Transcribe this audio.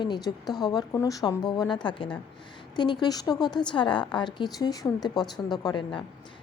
নিযুক্ত হওয়ার কোনো সম্ভাবনা থাকে না। তিনি কৃষ্ণকথা ছাড়া আর কিছুই শুনতে পছন্দ করেন না।